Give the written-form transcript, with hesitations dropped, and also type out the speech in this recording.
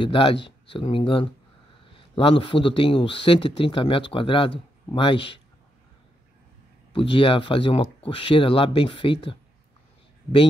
Idade, se eu não me engano. Lá no fundo eu tenho 130 metros quadrados, mais. Podia fazer uma cocheira lá bem feita, bem.